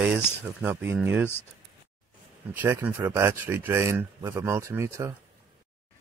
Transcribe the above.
Days of not being used. I'm checking for a battery drain with a multimeter.